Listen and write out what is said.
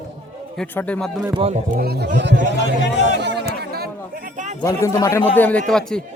হেডশটের মাধ্যমে বল কিন্তু মাঠের মধ্যে আমি দেখতে পাচ্ছি।